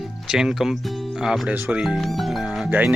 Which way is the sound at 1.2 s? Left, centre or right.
Centre.